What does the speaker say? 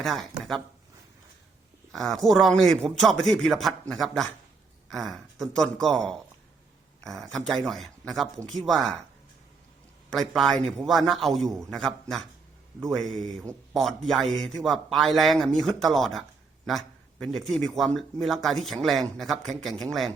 ได้นะครับ คู่รองนี่ผมชอบไปที่พีรพัฒน์นะครับนะ ต้นๆก็ ทำใจหน่อยนะครับ ผมคิดว่า ปลายๆเนี่ยผมว่าน่าเอาอยู่นะครับนะ ด้วยปอดใหญ่ที่ว่าปลายแรงมีฮึดตลอดอะนะเป็นเด็กที่มีร่างกายที่แข็งแรงนะครับ แข็งแกร่งแข็งแรง